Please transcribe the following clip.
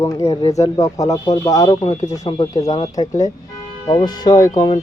এবং এর রেজাল্ট বা ফলাফল বা আরও কোনো কিছু সম্পর্কে জানার থাকলে অবশ্যই কমেন্ট।